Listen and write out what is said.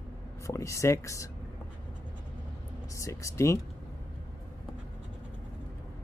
46, 60.